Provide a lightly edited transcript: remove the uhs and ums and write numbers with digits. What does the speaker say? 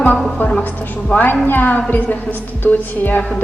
У формах стажування в різних інституціях.